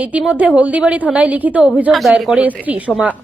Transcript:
ইতিমধ্যে হলদিবাড়ি থানায় লিখিত অভিযোগ দায়ের করে স্ত্রী সোমা।